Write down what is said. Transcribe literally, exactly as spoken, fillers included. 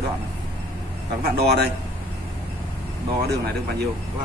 Đoạn này. Và các bạn đo đây, đo đường này được bao nhiêu các bạn.